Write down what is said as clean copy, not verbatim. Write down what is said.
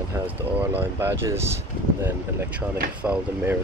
It has the R-Line badges and then electronic folding mirrors.